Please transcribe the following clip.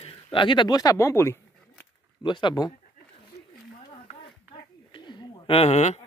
Aqui tá duas, tá bom, Bolinho. Duas tá bom. Aham.